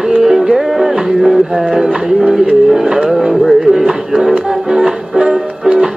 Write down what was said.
Girl, you have me in a rage.